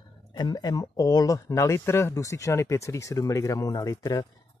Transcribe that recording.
mmol na litr, dusičnany 5,7 mg na litr.